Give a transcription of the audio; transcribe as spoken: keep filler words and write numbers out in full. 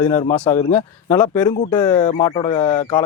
பதினாறு மாதம் ஆகுதுங்க. நல்லா பெருங்கூட்டு மாட்டோட காளை.